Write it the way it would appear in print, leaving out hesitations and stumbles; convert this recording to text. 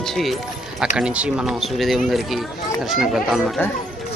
అక్కడి నుంచి మనం సూర్యదేవుని దగ్గరికి దర్శనానికి వెళ్తాం అనమాట.